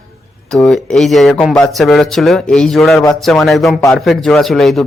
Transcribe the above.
তো এই যে এরকম বাচ্চা বেরোচ্ছিল, এই জোড়ার বাচ্চা মানে একদম পারফেক্ট জোড়া ছিল এই দুটো।